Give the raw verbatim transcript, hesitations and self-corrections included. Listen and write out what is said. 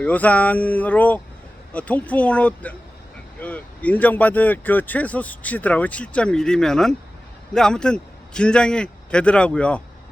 요산으로 어, 통풍으로 어, 인정받을 그 최소 수치더라고요. 칠 점 일이면은. 근데 아무튼 긴장이 되더라고요.